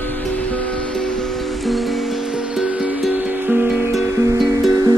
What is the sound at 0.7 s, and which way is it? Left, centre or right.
Music, left.